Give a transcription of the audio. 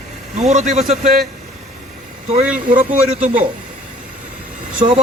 100 ദിവസത്തെ തൊഴിൽ ഉറപ്പുവരുത്തുമ്പോൾ.